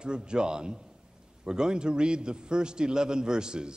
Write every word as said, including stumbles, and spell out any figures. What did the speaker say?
Of John. We're going to read the first eleven verses.